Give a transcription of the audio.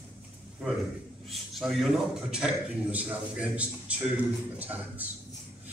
3. So you're not protecting yourself against two attacks.